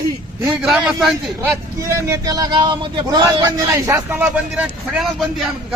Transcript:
ही ग्रामस्थांची. राजकीय नेत्याला गावामध्ये कुणालाच बंदी नाही, शासनाला बंदी नाही, सगळ्यांनाच बंदी आहे.